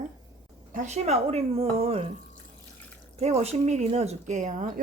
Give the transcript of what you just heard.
다시마 우린 물 150ml 넣어줄게요.